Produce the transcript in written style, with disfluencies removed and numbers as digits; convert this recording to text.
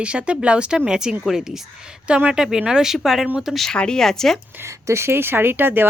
সাথে ব্লাউজটা ম্যাচিং করে দিস. তো আমার একটা বেনারসি পাড়ের মতন শাড়ি আছে, তো সেই শাড়িটা দেওয়া।